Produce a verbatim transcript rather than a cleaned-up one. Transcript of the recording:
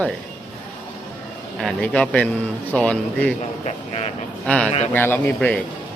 อันนี้ก็เป็นโซนที่ เราจัดงานเนาะ อ่าจัดงานแล้วมีเบรก